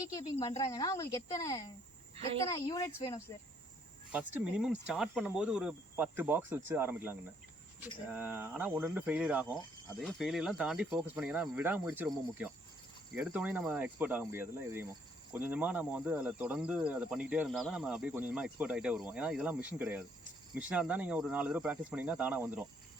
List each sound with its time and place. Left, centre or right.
0.1 s speech: centre
4.1 s speech: centre